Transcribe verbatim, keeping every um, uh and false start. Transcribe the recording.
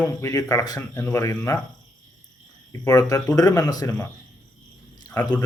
വലിയ കളക്ഷൻ എന്ന് പറയുന്ന ഇപ്പോഴത്തെ തുടരുമെന്ന സിനിമ, ആ തുടരും.